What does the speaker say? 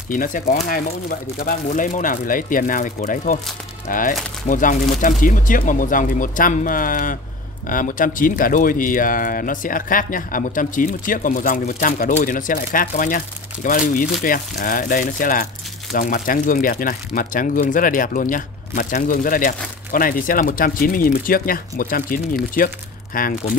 Thì nó sẽ có hai mẫu như vậy, thì các bác muốn lấy mẫu nào thì lấy, tiền nào thì của đấy thôi. Đấy, một dòng thì 190 một chiếc, mà một dòng thì 190 cả đôi thì nó sẽ khác nhá. 190 một chiếc, còn một dòng thì 100 cả đôi thì nó sẽ lại khác các bác nhá. Thì các bác lưu ý giúp cho em. Đấy, đây nó sẽ là dòng mặt trắng gương đẹp như này, mặt trắng gương rất là đẹp luôn nhá. Mặt trắng gương rất là đẹp. Con này thì sẽ là 190.000 một chiếc nhá, 190.000 một chiếc, hàng của Mỹ.